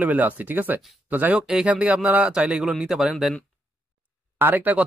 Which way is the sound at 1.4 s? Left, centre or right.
Centre.